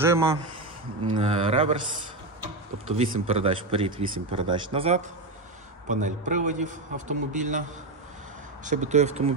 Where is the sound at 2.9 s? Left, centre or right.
Centre.